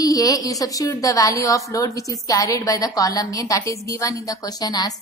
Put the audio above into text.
A, you substitute the value of load which is carried by the column A, that is given in the question as